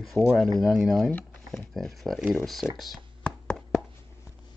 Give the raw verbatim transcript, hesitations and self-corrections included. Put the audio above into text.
Four out of the ninety-nine. Okay, for that eight oh six.